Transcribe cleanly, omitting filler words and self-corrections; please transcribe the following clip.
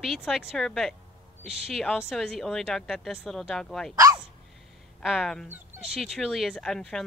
Beetz likes her, but she also is the only dog that this little dog likes. She truly is unfriendly.